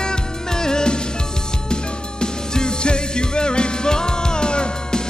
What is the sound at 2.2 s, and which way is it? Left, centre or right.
Music, left.